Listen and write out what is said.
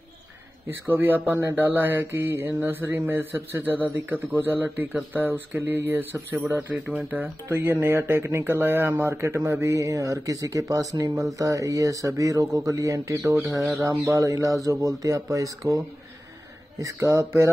इसको भी अपन ने डाला है कि नर्सरी में सबसे ज़्यादा दिक्कत गोजाला टी करता है, उसके लिए ये सबसे बड़ा ट्रीटमेंट है। तो ये नया टेक्निकल आया है मार्केट में, अभी हर किसी के पास नहीं मिलता है। ये सभी रोगों के लिए एंटीडोट है, रामबाण इलाज जो बोलते हैं आप इसको। इसका पैरा।